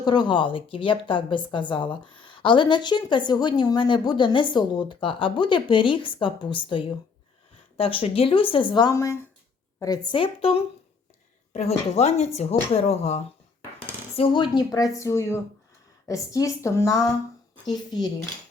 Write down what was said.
Рогаликів, я б так би сказала. Але начинка сьогодні в мене буде не солодка, а буде пиріг з капустою. Так що ділюся з вами рецептом приготування цього пирога. Сьогодні працюю з тістом на кефірі.